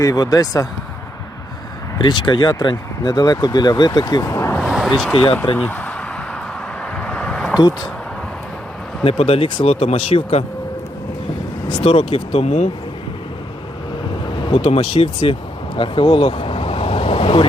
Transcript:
Київ Одеса, річка Ятрань, недалеко біля витоків річки Ятрані. Тут, неподалік село Томашівка, 100 років тому у Томашівці археолог.